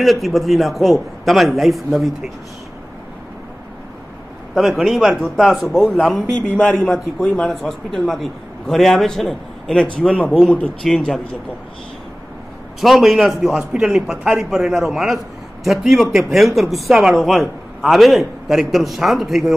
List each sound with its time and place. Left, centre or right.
0.0 s a man's voice: centre
4.6 s a man's voice: centre
6.9 s a man's voice: centre
12.8 s a man's voice: centre